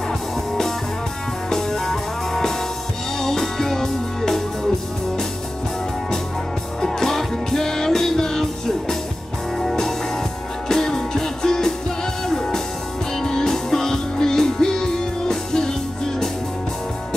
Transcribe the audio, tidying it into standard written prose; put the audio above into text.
I was going over the Cork and Kerry Mountain. I came on Captain Farrell and his money he was counting.